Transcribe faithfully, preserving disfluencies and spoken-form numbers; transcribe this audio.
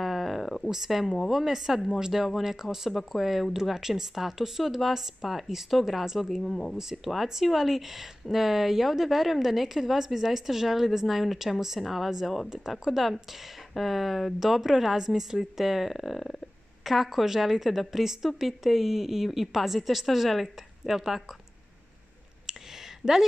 u svemu ovome. Sad možda je ovo neka osoba koja je u drugačijem statusu od vas, pa iz tog razloga imamo ovu situaciju, ali e, ja ovde verujem da neki od vas bi zaista želeli da znaju na čemu se nalaze ovde. Tako da e, dobro razmislite e, kako želite da pristupite i, i, i pazite šta želite, je li tako? Dalje.